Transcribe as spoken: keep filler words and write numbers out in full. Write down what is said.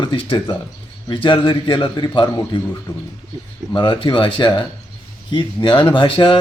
प्रतिष्ठेचा विचार जरी केला तरी फार मोठी गोष्ट होईल. मराठी भाषा ही ज्ञानभाषा.